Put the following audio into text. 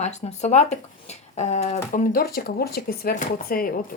Смачно. Салатик, помідорчик, огурчик і зверху цей от.